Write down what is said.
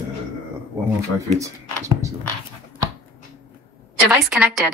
1158. Device connected.